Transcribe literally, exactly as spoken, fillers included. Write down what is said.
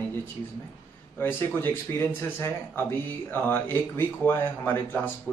ये चीज़ में। तो ऐसे कुछ एक्सपीरियंसेस हैं। अभी एक वीक हुआ है हमारे क्लास।